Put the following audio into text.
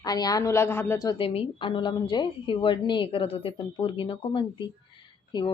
आणि अनुला घालत होते मी. अनुला म्हणजे ही वडणी हे करत होते, पण पोरगी नको म्हणती ही.